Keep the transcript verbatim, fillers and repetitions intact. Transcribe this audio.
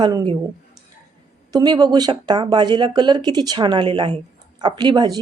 घालून घेऊ. तुम्ही बघू शकता भाजीला कलर किती छान आलेला आहे. आपली भाजी.